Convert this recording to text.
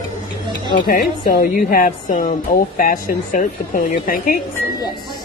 Okay, so you have some old-fashioned syrup to put on your pancakes? Yes.